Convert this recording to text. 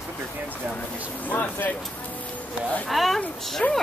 Put their hands down, that makes me Sure.